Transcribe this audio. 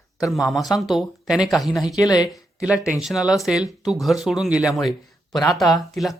तर मामा सांगतो, त्याने काही नाही केलंय, तिला टेन्शन आलं असेल तू घर सोडून गेल्यामुळे, पण आता तिला.